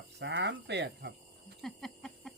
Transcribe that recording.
38ครับ